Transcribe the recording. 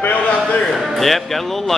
Bailed out there. Yep, got a little lucky.